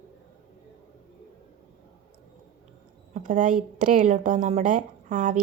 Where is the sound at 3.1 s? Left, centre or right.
Right.